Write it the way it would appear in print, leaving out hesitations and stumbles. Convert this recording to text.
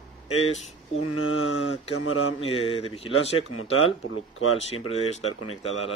Es una cámara de vigilancia como tal, por lo cual siempre debe estar conectada a la